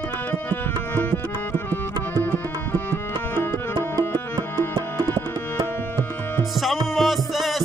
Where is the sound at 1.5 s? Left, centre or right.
Left.